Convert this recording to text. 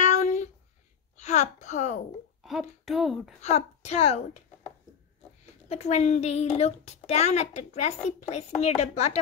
Hop Toad. Hop Toad. But when they looked down at the grassy place near the bottom